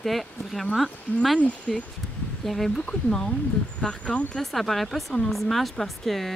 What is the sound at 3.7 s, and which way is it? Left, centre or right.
Speech, left.